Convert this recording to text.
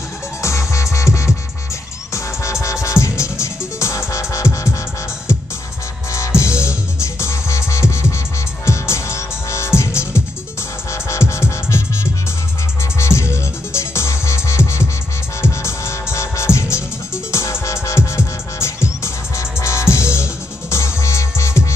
(no speech)